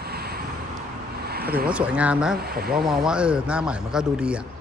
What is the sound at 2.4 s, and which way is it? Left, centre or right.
Speech, right.